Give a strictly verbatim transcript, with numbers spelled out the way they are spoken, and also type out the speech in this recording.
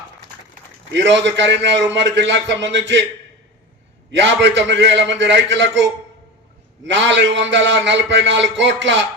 ఈరోజు కరీంనగర్ ఉమ్మడి జిల్లాకు సంబంధించి యాభై తొమ్మిది వేల మంది రైతులకు నాలుగు వందల నలభై నాలుగు కోట్ల.